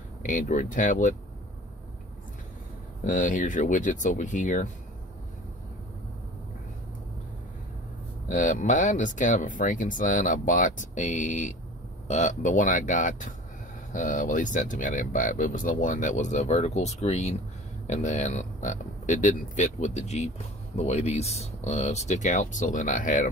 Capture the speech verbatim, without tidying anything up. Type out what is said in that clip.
Android tablet. Uh, here's your widgets over here. Uh, mine is kind of a Frankenstein. I bought a, uh, the one I got, uh, well, they sent to me, I didn't buy it, but it was the one that was a vertical screen, and then, uh, it didn't fit with the Jeep, the way these, uh, stick out, so then I had a